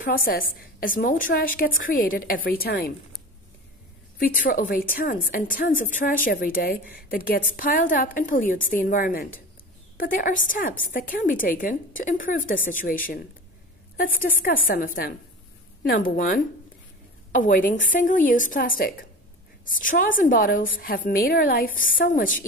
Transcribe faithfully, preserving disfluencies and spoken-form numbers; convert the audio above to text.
Process as more trash gets created every time. We throw away tons and tons of trash every day that gets piled up and pollutes the environment. But there are steps that can be taken to improve the situation. Let's discuss some of them. Number one, avoiding single-use plastic. Straws and bottles have made our life so much